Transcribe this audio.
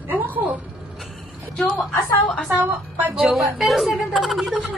Ewan ko. Joe, asawa, asawa, 5 Joe. Pero 7,000 dito siya.